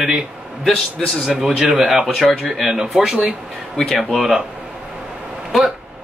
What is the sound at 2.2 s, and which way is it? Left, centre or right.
Speech, centre.